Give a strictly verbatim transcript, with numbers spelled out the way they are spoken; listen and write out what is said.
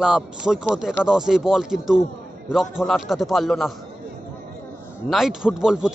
Club সৈকত একাদশ এই বল কিন্তু রক্ষণ আটকাতে পারল না। Night football.